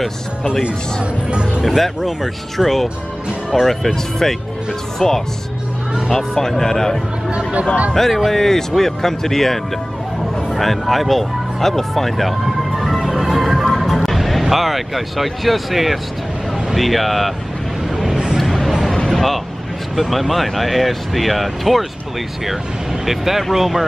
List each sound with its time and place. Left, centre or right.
2.5 s speech: centre
7.2 s speech: right
7.9 s speech: centre
10.6 s speech: centre
13.0 s music: centre
14.5 s speech: centre
17.9 s a sound: centre
18.9 s vehicle: centre
20.0 s speech: centre
23.0 s speech: centre